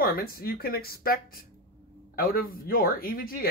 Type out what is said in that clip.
Performance you can expect out of your EVGA